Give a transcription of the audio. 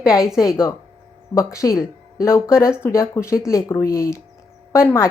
प्यायचंय गं. बघशील, लवकरच तुझ्या कुशीत लेकरू येईल. पण.